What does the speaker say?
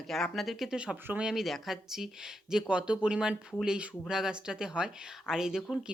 আর আপনাদেরকে তো সবসময় আমি দেখাচ্ছি যে কত পরিমাণ ফুল এই শুভ্রা গাছটাতে হয়। আর এই দেখুন কি।